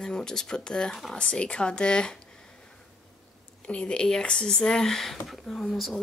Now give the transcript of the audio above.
Then we'll just put the RC card there. Any of the EXs there. Put the normals all.